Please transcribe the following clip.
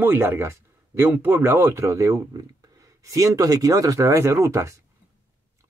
Muy largas, de un pueblo a otro, de cientos de kilómetros a través de rutas.